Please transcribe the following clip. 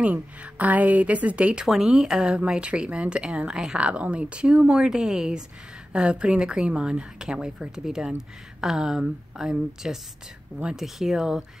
This is day 20 of my treatment, and I have only 2 more days of putting the cream on. I can't wait for it to be done. I'm just want to heal.